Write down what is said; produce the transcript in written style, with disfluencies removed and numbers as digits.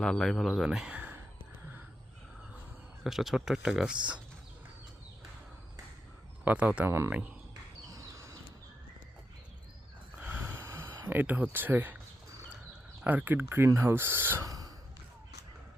আল্লাহ ভালো জানে। গাছটা ছোট্ট একটা গাছ, পাতাও তেমন নাই। এটা হচ্ছে আর্কিড গ্রিন হাউস।